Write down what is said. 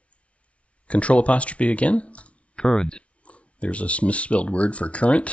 Control apostrophe again. Current. There's a misspelled word for current.